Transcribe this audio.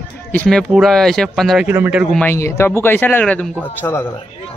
इसमें पूरा ऐसे 15 किलोमीटर घुमाएंगे। तो अब्बू, कैसा लग रहा है तुमको? अच्छा लग रहा है।